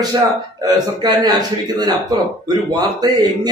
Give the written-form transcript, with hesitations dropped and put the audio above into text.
സർക്കാരിനെ ആക്ഷേപിക്കുന്നതിനപ്പുറം ഒരു വാർത്തയെ എങ്ങനെ